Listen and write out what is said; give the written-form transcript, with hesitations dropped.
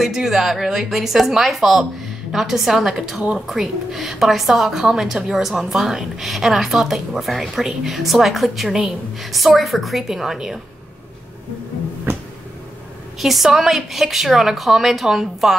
Do that, really. Then he says, my fault, not to sound like a total creep, but I saw a comment of yours on Vine, and I thought that you were very pretty, so I clicked your name. Sorry for creeping on you. He saw my picture on a comment on Vine.